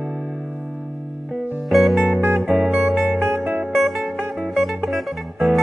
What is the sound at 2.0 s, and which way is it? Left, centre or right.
Music, right.